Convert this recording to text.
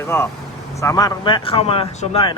ก็สามารถแวะเข้ามาชมได้